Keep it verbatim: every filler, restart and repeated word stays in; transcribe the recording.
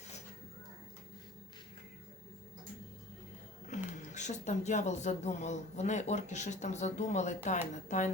Щось там дьявол задумав. Вони, орки, щось там задумали, тайна, тайна.